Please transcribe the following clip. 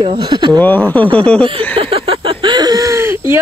Wow.